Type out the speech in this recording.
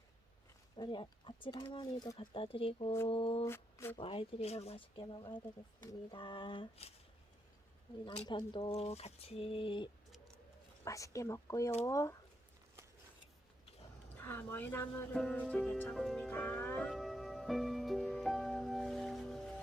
우리 앞집 할머니도 갖다 드리고, 그리고 아이들이랑 맛있게 먹어야 되겠습니다. 우리 남편도 같이 맛있게 먹고요. 자, 머위나물을 이제 데쳐봅니다.